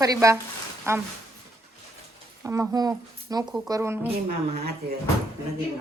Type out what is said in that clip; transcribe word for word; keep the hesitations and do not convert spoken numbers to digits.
ખરી બા, આમ આમાં હું નોખું કરું ને હું. કેમ આમાં હાથે?